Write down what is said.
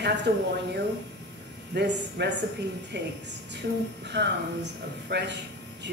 I have to warn you, this recipe takes 2 pounds of fresh